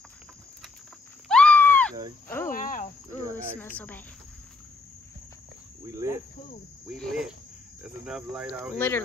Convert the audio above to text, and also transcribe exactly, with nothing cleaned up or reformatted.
Okay. Oh, wow. Ooh, it smells so bad. We lit. Cool. We lit. There's enough light out here. Literally.